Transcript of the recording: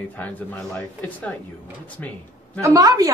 Times in my life. It's not you, it's me. No. Mario.